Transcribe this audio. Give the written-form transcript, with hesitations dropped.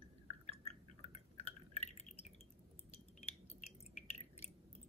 (no speech)